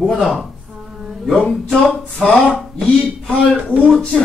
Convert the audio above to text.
뭐가 나와? 0.42857.